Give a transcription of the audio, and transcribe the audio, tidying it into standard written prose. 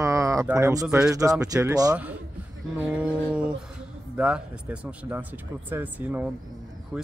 Ако не успееш да спечелиш. Титла, но да, естествено ще дам всичко от себе си, но хуй.